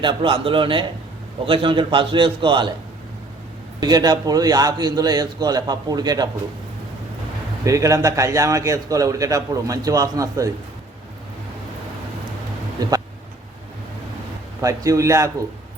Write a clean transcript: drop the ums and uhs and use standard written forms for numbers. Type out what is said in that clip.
అప్పుడు అందులోనే ఒక చెంచాడు పసుపు వేసుకోవాలి. ఉడికేటప్పుడు ఈ ఆకు ఇందులో వేసుకోవాలి. పప్పు ఉడికేటప్పుడు పిరికెడంతా కళ్యామాకు వేసుకోవాలి. ఉడికేటప్పుడు మంచి వాసన వస్తుంది. పచ్చి ఉల్లాకు.